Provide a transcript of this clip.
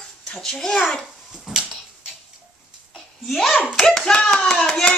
Touch your head. Yeah, good job. Yay.